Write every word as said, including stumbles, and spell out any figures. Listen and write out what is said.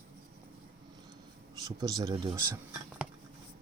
Супер, зарядився.